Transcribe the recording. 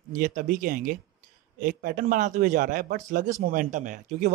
ये तभी के आएंगे। एक पैटर्न बनाते हुए जा रहा है but sluggish momentum है, क्योंकि।